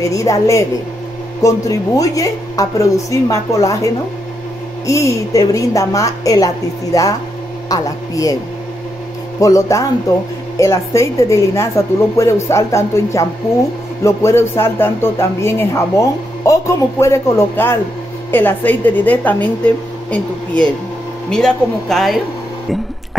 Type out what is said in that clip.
Herida leve. Contribuye a producir más colágeno y te brinda más elasticidad a la piel. Por lo tanto, el aceite de linaza tú lo puedes usar tanto en champú, lo puedes usar tanto también en jabón, o como puedes colocar el aceite directamente en tu piel. Mira cómo cae.